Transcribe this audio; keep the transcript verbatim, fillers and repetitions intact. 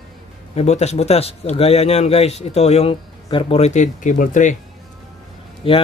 May butas-butas. Gaya niyan guys. Ito yung perforated cable tray. Yan.